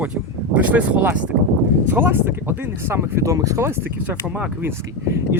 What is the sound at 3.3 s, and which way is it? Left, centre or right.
Speech, right.